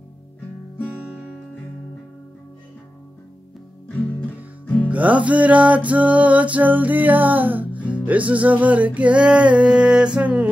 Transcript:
काफिला तो चल दिया इस सफर के संग।